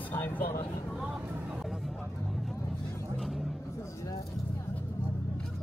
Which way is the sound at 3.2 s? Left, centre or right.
Centre.